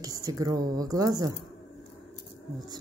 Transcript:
Из тигрового глаза. Вот.